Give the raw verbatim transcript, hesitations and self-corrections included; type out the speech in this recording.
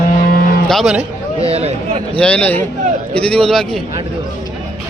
का बने? यायला आहे. किती दिवस बाकी आहे? आठ दिवस.